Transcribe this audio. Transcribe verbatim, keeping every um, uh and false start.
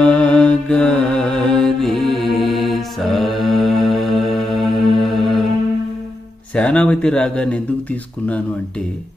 గ రే సా. శానావతి రాగాన్ని ఎందుకు తీసుకున్నాను అంటే.